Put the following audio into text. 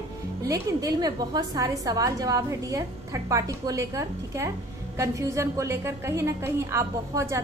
लेकिन दिल में बहुत सारे सवाल जवाब है dear, third party को लेकर, ठीक है, कंफ्यूजन को लेकर कहीं ना कहीं आप बहुत